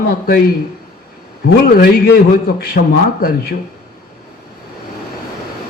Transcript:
કઈ ભૂલ રહી ગઈ હોય તો ક્ષમા કરજો.